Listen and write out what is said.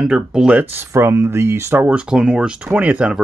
Blitz from the Star Wars Clone Wars 20th anniversary.